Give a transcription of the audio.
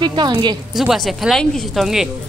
Pik tong ge, zuk ba se, phalai ki si tong ge.